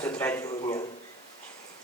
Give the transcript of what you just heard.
Третього дня.